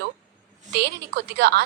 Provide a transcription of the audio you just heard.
దేనిని కొద్దిగా.